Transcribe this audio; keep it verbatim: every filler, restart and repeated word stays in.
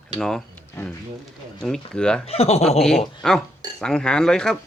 เนาะอืมต้องมีเกลือรสดี เอ้า สังหารเลยครับ